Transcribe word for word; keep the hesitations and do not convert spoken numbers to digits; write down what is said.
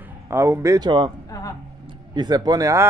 A un bicho, ¿va? Ajá. Y se pone, ah.